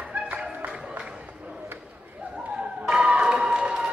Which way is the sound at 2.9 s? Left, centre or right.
Right.